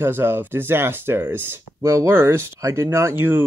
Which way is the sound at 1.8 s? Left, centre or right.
Right.